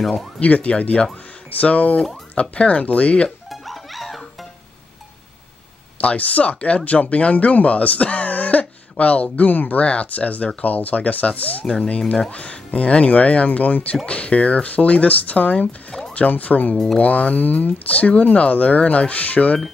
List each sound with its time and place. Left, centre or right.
0.4 s speech: left
3.4 s music: centre
5.9 s speech: left
9.8 s speech: left